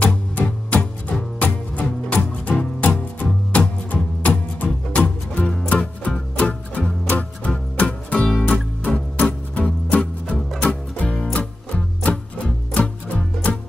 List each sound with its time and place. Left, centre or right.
0.4 s music: left
8.3 s music: centre
9.6 s music: left